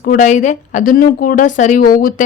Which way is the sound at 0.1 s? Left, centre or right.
Left.